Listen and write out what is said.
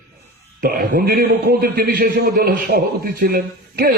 তো এখন যিনি মুখ্যমন্ত্রী তিনি সেই সময় দলের সভাপতি ছিলেন। কে?